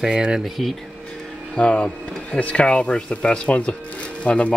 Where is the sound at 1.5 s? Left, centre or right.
Left.